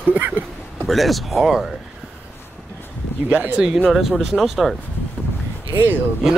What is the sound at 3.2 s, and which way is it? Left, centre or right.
Speech, right.